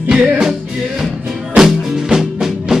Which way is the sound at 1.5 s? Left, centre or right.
Centre.